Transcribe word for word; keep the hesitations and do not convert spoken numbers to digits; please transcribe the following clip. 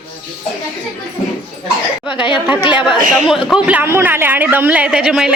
बघा, या थकल्या, ब- दमू- खूप लांबून आले आणि दमल्या त्याच्यामुळे.